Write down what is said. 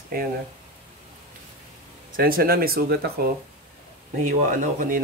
Ayan na. Sensya na, may sugat ako. Nahiwaan ako kanina.